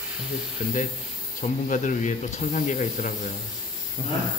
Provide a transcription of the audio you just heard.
사실 근데 전문가들을 위해 또 천상계가 있더라고요.